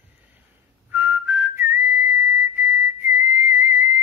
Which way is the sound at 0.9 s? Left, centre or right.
Right.